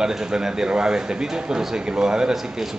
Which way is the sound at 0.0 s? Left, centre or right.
Centre.